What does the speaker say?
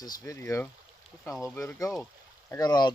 This video, we found a little bit of gold. I got it all.